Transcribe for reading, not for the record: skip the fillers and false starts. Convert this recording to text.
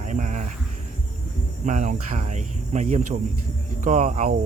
ายมาหนองคายมาเยี่ยมชมอีกก็เอา